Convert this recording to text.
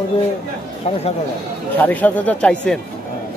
7,500। 7,500 চাইছেন।